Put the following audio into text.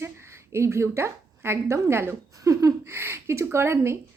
এই ভিউটা একদম গেল, কিছু করার নেই।